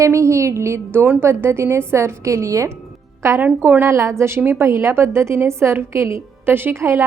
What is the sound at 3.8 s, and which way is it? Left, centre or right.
A woman's voice, right.